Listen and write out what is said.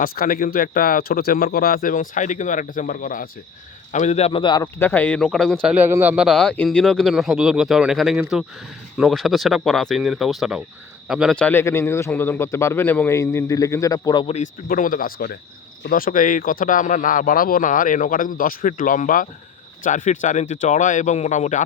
মাঝখানে কিন্তু একটা ছোট চেম্বার করা আছে এবং সাইডে কিন্তু আরেকটা চেম্বার করা আছে। আমি যদি আপনাদের আরও একটু দেখাই, এই নৌকাটা কিন্তু চাইলে কিন্তু আপনারা ইঞ্জিনও কিন্তু সংযোজন করতে পারবেন। এখানে কিন্তু নৌকার সাথে সেট করা আছে ইঞ্জিনের ব্যবস্থাটাও। আপনারা চাইলে এখানে ইঞ্জিন সংযোজন করতে পারবেন এবং এই ইঞ্জিন দিলে কিন্তু এটা পুরোপুরি স্পিড বোটের মতো কাজ করে। তো দর্শক, এই কথাটা আমরা না বাড়াবো না। আর এই নৌকাটা কিন্তু 10 ফিট লম্বা, 4 ফিট 4 ইঞ্চি চড়া এবং মোটামুটি 8